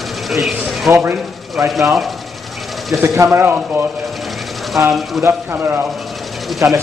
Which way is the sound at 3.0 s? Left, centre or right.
Right.